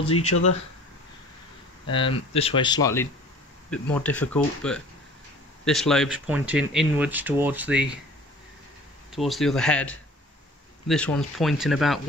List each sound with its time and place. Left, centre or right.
0.0 s speech: centre
0.3 s speech: left
1.9 s speech: centre
9.1 s speech: centre